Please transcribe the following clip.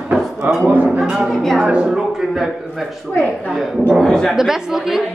I was nice looking next to me. Yeah. Who's that? The best looking?